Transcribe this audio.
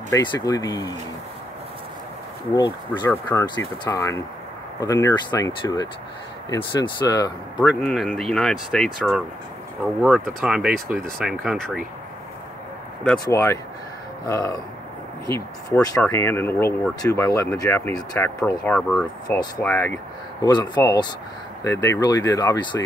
Basically the world reserve currency at the time, or the nearest thing to it. And since Britain and the United States are, or were at the time, basically the same country, that's why he forced our hand in World War II by letting the Japanese attack Pearl Harbor, a false flag. It wasn't false. They really did obviously.